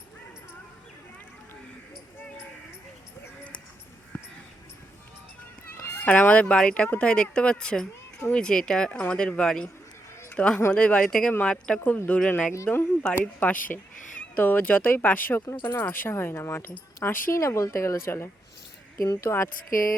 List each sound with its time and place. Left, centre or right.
5.7 s a sound: left
6.1 s speech: centre
17.3 s speech: left